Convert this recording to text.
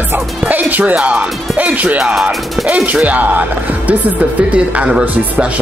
Patreon, Patreon, Patreon. This is the 50th anniversary special.